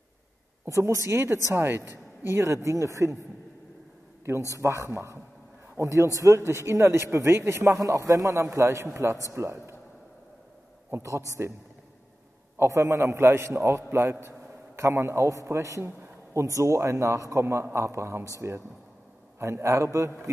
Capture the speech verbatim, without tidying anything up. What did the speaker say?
Und so muss jede Zeit ihre Dinge finden, die uns wach machen und die uns wirklich innerlich beweglich machen, auch wenn man am gleichen Platz bleibt. Und trotzdem, auch wenn man am gleichen Ort bleibt, kann man aufbrechen und so ein Nachkomme Abrahams werden. Ein Erbe, wie